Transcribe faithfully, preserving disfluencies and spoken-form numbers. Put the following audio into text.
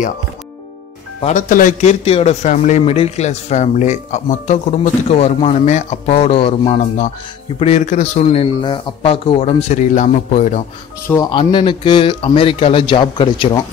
படத்தில் கீர்த்தியோட family middle class family. மொத்த குடும்பத்துக்கு வருமானமே அப்பாவோட வருமானம் தான். இப்படி இருக்கிற சூழ்நிலையில் அப்பாவுக்கு உடம்பு சரியில்லாமல் போயிடும். ஸோ அண்ணனுக்கு அமெரிக்காவில் ஜாப் கிடைச்சிரும்.